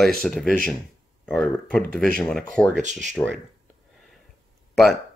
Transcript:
Place a division or put a division when a core gets destroyed. But